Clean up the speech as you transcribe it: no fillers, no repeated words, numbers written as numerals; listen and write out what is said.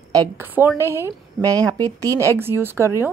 Egg फोड़ने हैं। मैं यहाँ पे 3 एग्स यूज़ कर रही हूँ।